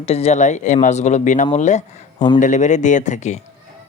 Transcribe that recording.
জেলায় এই মাছগুলো বিনামূল্যে হোম ডেলিভারি দিয়ে থাকি।